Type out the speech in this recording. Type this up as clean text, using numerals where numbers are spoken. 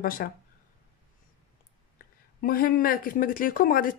البشرة. مهم كيف ما قلت لكم غادي.